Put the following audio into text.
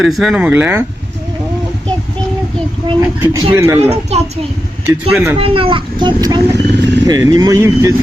ಹೆಸರೇನು ಮಗಳೇ? ಕಿಚ್ ಪೆನ್ ಅಲ್ಲ. ಕಿಚ್ ಪೆನ್ ಅಲ್ಲ. ಏ, ನಿಮ್ಮ ಹಿಂದ್ ಕಿಚ್.